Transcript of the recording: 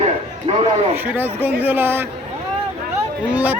সিরাজগঞ্জ জেলা। উল্লাহ।